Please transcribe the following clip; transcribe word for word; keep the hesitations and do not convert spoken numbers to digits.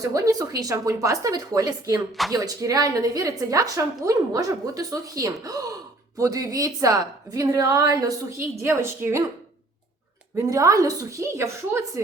Сьогодні сухий шампунь паста від Hollyskin. Дівочки, реально не віриться, як шампунь може бути сухим. Подивіться, він реально сухий, дівочки, він. Він реально сухий, я в шоці.